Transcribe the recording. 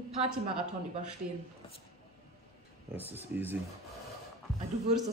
Partymarathon überstehen. Das ist easy. Du würdest das.